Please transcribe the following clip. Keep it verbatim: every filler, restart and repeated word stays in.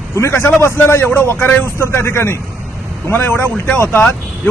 तुम्ही कशाला बसलेला एवढं वकारे येऊस तर त्या ठिकाणी? तुम्हाला एवढ्या उलट्या होतात.